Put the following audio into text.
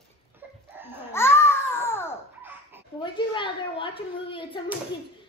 Oh! Would you rather watch a movie with someone who keeps